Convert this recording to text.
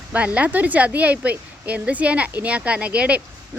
വല്ലാത്തൊരു ചതിയായിപ്പോയി. എന്ത് ചെയ്യാനാ ഇനി ആ കനകയുടെ.